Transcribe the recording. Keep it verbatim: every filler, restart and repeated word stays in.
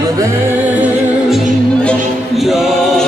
Within.